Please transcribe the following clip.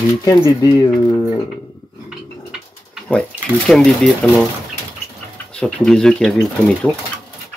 J'ai eu qu'un bébé. Ouais, j'ai eu qu'un bébé vraiment sur tous les œufs qu'il y avait au premier tour.